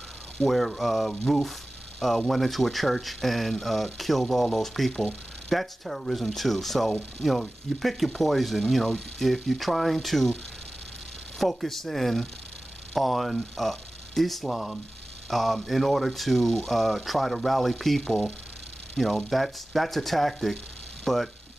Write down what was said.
where Roof went into a church and killed all those people. That's terrorism too. So, you know, you pick your poison. You know, if you're trying to focus in on Islam in order to try to rally people, you know, that's a tactic. But